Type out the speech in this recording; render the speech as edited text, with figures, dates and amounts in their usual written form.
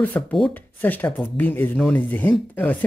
Support. Such type of beam is known as the